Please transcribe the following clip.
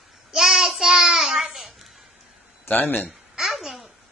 Yes, yes. Diamond. Diamond.